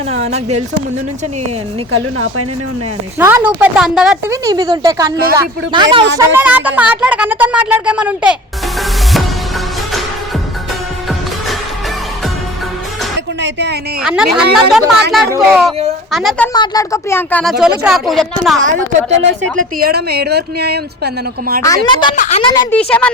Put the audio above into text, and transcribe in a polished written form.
నాకు తెలుసు ముందు నుంచే నీ కళ్ళు నా పైననే ఉన్నాయని. నా నువ్వు పెద్ద అందగత్తివి, నీ మీద ఉంటే కళ్ళు ఇక. కాదు, ఇప్పుడు పేరు నాకు అవసరం లేదు, నాతో మాట్లాడక, అన్నతో మాట్లాడకేమని ఉంటే. లేకుండా అయితే ఆయన అన్నతో మాట్లాడుకో, అన్నతో మాట్లాడుకో ప్రియాంక, నా జోలికి రాకు చెప్తున్నా. కాదు, కొత్తలో వస్తే ఇట్లా తీయడం ఏడు వరకు న్యాయం స్పందన? ఒక మాట చెప్పు. అన్నతో అన్న నేను తీసేమన్నా.